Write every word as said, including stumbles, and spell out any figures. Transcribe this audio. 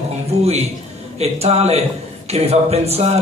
Con voi è tale che mi fa pensare.